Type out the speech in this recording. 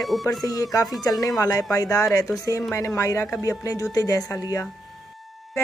ऊपर से ये काफ़ी चलने वाला है, पायदार है। तो सेम मैंने मायरा का भी अपने जूते जैसा लिया।